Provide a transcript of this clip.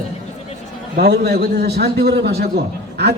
বাবুল ভাই কইতেছে শান্তিপুরের ভাষা কো।